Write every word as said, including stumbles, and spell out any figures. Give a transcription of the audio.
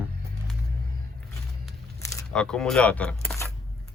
Акумулятор.